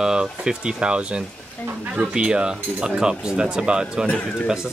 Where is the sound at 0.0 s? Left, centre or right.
Centre.